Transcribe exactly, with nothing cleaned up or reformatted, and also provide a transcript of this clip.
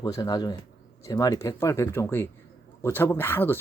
보세요. 나중에 제 말이 백발백중 거의 오차범위 하나도.